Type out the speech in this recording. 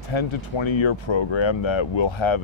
10 to 20 year program that will have